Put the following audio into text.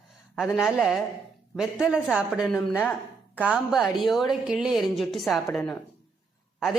அதனால வெத்தலை சாப்பிடணும்னா காம்பை அடியோட கிள்ளி எரிஞ்சுட்டு சாப்பிடணும். அதே.